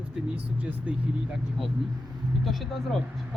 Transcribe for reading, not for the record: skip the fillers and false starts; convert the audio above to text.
W tym miejscu, gdzie jest w tej chwili taki chodnik i to się da zrobić.